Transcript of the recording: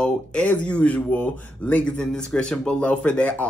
As usual, link is in the description below for that.